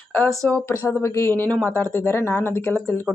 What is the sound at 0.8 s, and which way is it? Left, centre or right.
Speech, left.